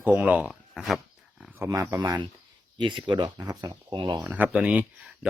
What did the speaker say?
โครงหล่อนะครับเข้ามาประมาณ 20 กว่าดอกนะครับสำหรับโครงหล่อนะครับตัวนี้